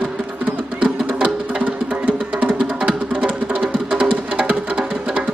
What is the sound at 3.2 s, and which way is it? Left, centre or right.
Music, centre.